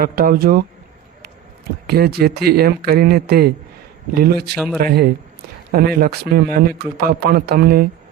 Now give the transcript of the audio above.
પ્રગટાવજો કે જેથી એમ કરીને તે લીલોછમ રહે અને લક્ષ્મી માની કૃપા પણ તમને.